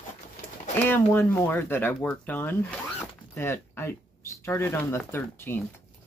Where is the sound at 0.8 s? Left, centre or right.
Centre.